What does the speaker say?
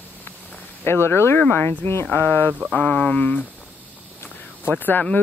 It literally reminds me of, what's that movie?